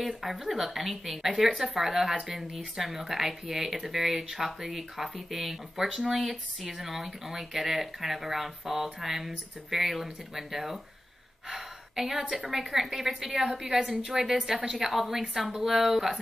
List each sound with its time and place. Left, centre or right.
0.0 s a woman's voice: centre